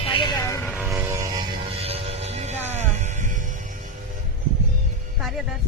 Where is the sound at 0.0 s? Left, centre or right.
Left.